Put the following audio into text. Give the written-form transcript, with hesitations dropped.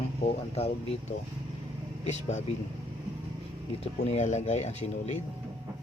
Po ang tawag dito is bobbin. Dito po nilalagay ang sinulid.